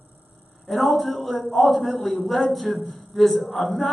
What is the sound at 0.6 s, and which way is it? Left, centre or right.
A man's voice, centre.